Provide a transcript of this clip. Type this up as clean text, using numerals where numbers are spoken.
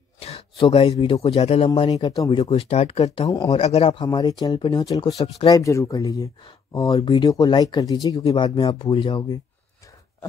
So guys, video को ज़्यादा लंबा नहीं करता हूँ, वीडियो को स्टार्ट करता हूँ। और अगर आप हमारे चैनल पर नए हो, चैनल को सब्सक्राइब जरूर कर लीजिए और वीडियो को लाइक कर दीजिए, क्योंकि बाद में आप भूल जाओगे।